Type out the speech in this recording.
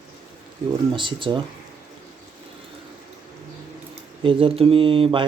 Pure म्हशीचं. हे जर तुम्ही बाहेर.